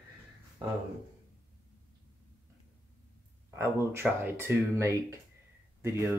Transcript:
I will try to make videos.